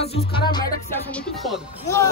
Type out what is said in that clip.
E os caras merda que se acham muito foda.